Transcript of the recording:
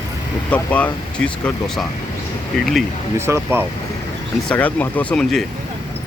उत्तप्पा, चीज cut dosa, idli, misal pav आणि सगळ्यात महत्त्वाचं म्हणजे.